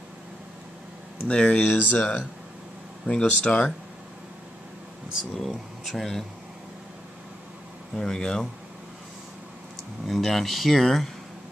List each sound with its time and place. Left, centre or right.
1.2 s speech: left
3.1 s speech: left
5.3 s speech: centre
7.9 s speech: centre
10.0 s speech: centre